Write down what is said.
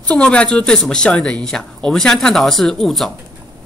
纵坐标就是对什么效应的影响。我们现在探讨的是物种。